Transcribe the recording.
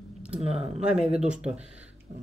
Ну, я имею в виду, что